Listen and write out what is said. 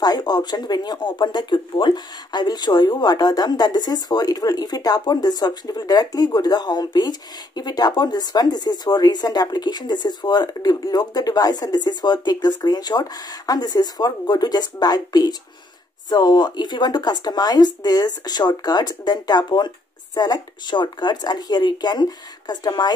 Five options when you open the QuickBall. I will show you what are them. Then this is for, it will, if you tap on this option, it will directly go to the home page. If you tap on this one, this is for recent application, this is for lock the device, and this is for take the screenshot, and this is for go to just back page. So if you want to customize these shortcuts, then tap on select shortcuts, and here you can customize.